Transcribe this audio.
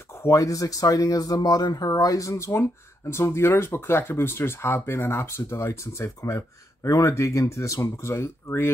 Quite as exciting as the Modern Horizons one and some of the others, but Collector Boosters have been an absolute delight since they've come out. I really want to dig into this one because I really